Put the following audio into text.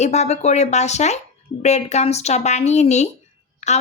এভাবে করে বাসায় ব্রেড ক্রাম্বসটা বানিয়ে নিই।